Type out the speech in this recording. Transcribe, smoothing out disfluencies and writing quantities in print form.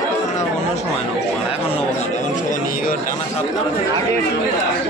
অন্য সময় নেবো, এখন নেবো না, এখন সবাই নিয়ে গিয়ে ডানা সাফ করা।